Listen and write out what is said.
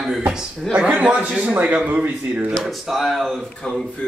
Movies. I couldn't watch this in like a movie theater though. Different style of kung fu.